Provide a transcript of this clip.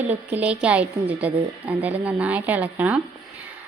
ലുക്കിലേക്കായിട്ടുണ്ട് കേട്ടത്. എന്തായാലും നന്നായിട്ട് ഇളക്കണം.